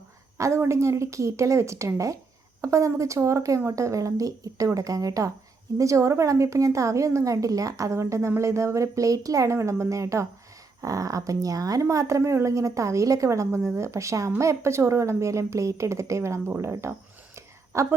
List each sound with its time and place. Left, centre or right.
0.3 s speech: right